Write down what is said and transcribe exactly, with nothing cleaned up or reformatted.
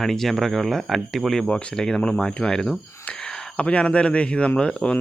Honey ചേമ്പറൊക്കെ ഉള്ള അടിപൊളി ബോക്സിലേക്ക് നമ്മൾ മാറ്റുമായിരുന്നു. അപ്പോൾ ഞാനെന്തായാലും ദേ ഇത് നമ്മൾ.